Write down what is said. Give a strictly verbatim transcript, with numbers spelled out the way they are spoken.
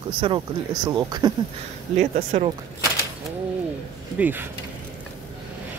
Сырок, сырок. Лето, сырок. Beef.